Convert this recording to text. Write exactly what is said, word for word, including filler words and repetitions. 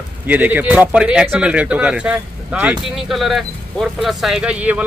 ये देखिए, proper x मिल रेटों का। अच्छा है, दालचीनी कलर है और प्लस आएगा ये वाला।